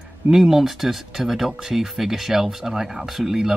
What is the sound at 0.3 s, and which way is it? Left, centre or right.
Speech, centre.